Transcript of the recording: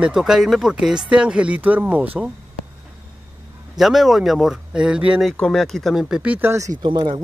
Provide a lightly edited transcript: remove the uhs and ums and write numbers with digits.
Me toca irme porque este angelito hermoso, ya me voy, mi amor. Él viene y come aquí también pepitas y toma agua.